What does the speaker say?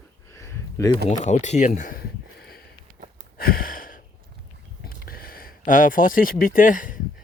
หรือหัวเขาเทียน Vorsicht bitte.